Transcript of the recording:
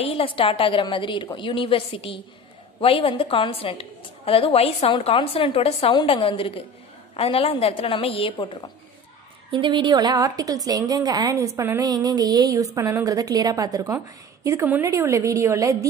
ஒய்ல start ஆகுற மாதிரி இருக்கும். யூனிவர்சிட்டி, ஒய் வந்து கான்சனன்ட், அதாவது ஒய் சவுண்ட், கான்சனண்ட்டோட சவுண்ட் அங்கே வந்திருக்கு. அதனால அந்த இடத்துல நம்ம ஏ போட்டிருக்கோம். இந்த வீடியோவில் ஆர்டிகல்ஸில் எங்கெங்கே ஆன் யூஸ் பண்ணணும், எங்கெங்கே ஏ யூஸ் பண்ணணுங்கிறத கிளியராக பார்த்துருக்கோம். இதுக்கு முன்னாடி உள்ள வீடியோவில் தி